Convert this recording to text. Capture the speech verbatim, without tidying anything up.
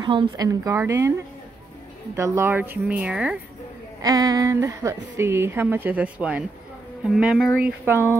Homes and Garden, the large mirror. And let's see, how much is this one? Memory foam.